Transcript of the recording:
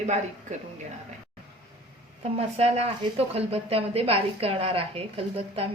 बारीक करून घेणार आहे. तर मसाला आहे तो खलबत्त्यामध्ये बारीक करणार आहे. खलबत्ता.